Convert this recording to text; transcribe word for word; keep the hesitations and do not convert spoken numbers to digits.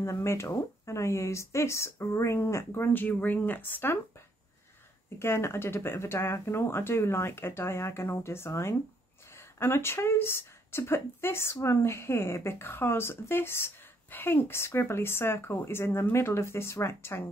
The middle, and I use this ring, grungy ring stamp. Again, I did a bit of a diagonal. I do like a diagonal design. And I chose to put this one here because this pink scribbly circle is in the middle of this rectangle.